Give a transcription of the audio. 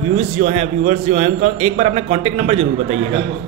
Viewers जो हैं उनका एक बार अपना कॉन्टैक्ट नंबर जरूर बताइएगा।